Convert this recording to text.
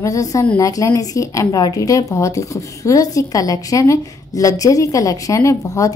ज़बरदस्त नेकलाइन इसकी एम्ब्रॉयडर्ड है, बहुत ही खूबसूरत सी कलेक्शन है, लग्जरी कलेक्शन है, बहुत।